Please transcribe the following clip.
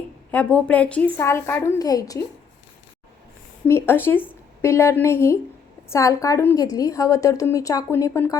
या भोपळ्याची साल काढून घ्यायची. मी अशीच पिलरनेही साल काढून घेतली. हवं तर तुम्ही चाकूने पण.